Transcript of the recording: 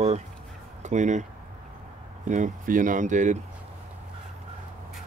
Cleaner, you know, Vietnam dated.